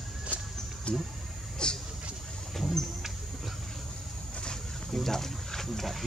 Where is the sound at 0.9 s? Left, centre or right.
Left.